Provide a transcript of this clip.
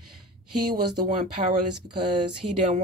He was the one powerless because he didn't